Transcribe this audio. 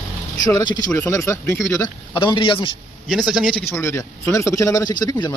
Şuralara çekiç vuruyor Soner Usta. Dünkü videoda adamın biri yazmış. Yeni saca niye çekiç vuruluyor diye. Soner Usta, bu kenarlarına çekiçle bükmeyecek mi?